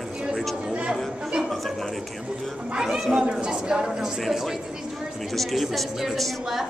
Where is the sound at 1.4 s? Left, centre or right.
Centre.